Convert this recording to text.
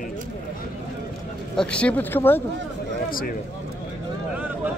كسيبتكم هادو؟ كسيبه.